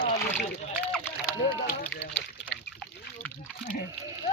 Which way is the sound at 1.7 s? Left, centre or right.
Left.